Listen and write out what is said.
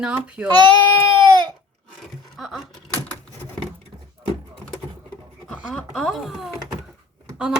Ne yapıyor? Aa. Aa, aa.